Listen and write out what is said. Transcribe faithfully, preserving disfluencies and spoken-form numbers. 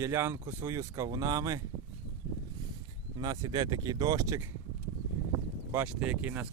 Ділянку свою з кавунами. У нас іде такий дощик. Бачите, який у нас.